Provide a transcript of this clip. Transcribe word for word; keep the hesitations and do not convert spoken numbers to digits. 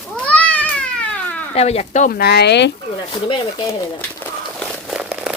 แต่ว่าอยากต้มไหน นี่นะกินแม่มาแก้ให้เลยนะ